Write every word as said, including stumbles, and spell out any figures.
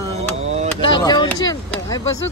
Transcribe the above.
Da, de urgentă. Ai văzut?